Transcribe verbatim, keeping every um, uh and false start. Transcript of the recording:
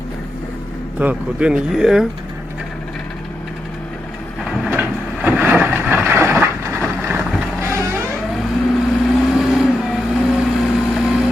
Так, один є.